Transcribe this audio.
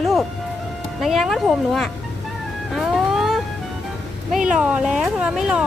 ลูก นางยางมัดผมหนูอ่ะ เอา ไม่หล่อแล้วทำไมไม่หล่อ